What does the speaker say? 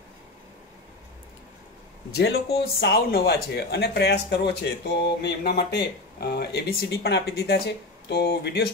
જે લોકો સાવ નવા છે અને પ્રયાસ કરવો છે તો મેં એમના માટે એબીસીડી પણ આપી દીધા છે. તો વિડીયો.